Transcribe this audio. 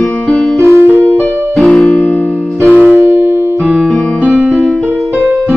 (no speech)